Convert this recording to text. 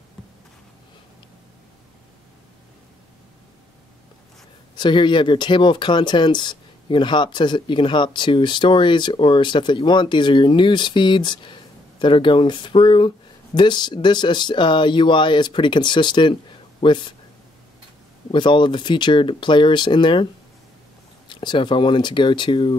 So here you have your table of contents. You can hop to stories or stuff that you want. These are your news feeds that are going through. This UI is pretty consistent with all of the featured players in there. So if I wanted to go to